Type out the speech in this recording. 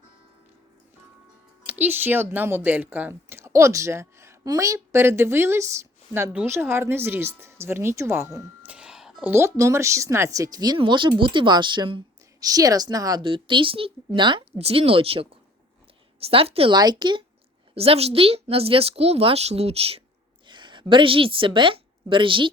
І ще одна моделька. Отже, ми передивились на дуже гарний зріст. Зверніть увагу. Лот номер 16. Він може бути вашим. Ще раз нагадую, тисніть на дзвіночок. Ставте лайки. Завжди на зв'язку ваш Луч. Бережіть себе, бережіть.